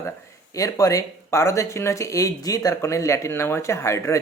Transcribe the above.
এরপরে পারদের চিহ্ন হচ্ছে Hg, তার কারণে ল্যাটিন নাম হচ্ছে।